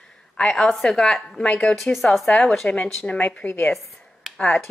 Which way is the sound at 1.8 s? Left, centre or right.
Centre.